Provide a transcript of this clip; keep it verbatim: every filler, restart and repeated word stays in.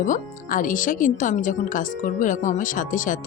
আর ঈশা কিন্তু আমি যখন কাজ করব এরকম আমার সাথে সাথে।